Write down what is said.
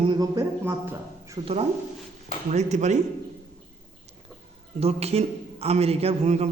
ভূমিকম্পের মাত্রা। সুতরাং আমরা লিখতে পারি দক্ষিণ আমেরিকার ভূমিকম্প।